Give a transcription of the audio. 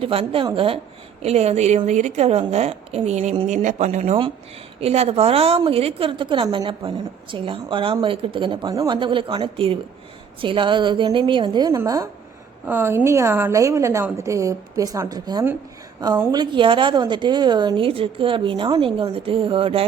வந்தவங்க இல்லை வந்து இருக்கிறவங்க என்ன பண்ணணும், இல்லை அது வராமல் இருக்கிறதுக்கு நம்ம என்ன பண்ணணும், சரிங்களா? வராமல் இருக்கிறதுக்கு என்ன பண்ணணும், வந்தவங்களுக்கான தீர்வு, சரிங்களா? அது ரெண்டுமே வந்து நம்ம இன்னும் லைவில் நான் வந்துட்டு பேசலான்ட்டு இருக்கேன். உங்களுக்கு யாராவது வந்துட்டு நீட் இருக்குது அப்படின்னா நீங்கள் வந்துட்டு.